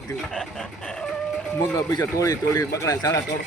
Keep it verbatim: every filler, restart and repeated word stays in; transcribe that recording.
મંગા પૈસા તોડી તોડી બકરા સાડા તોડ.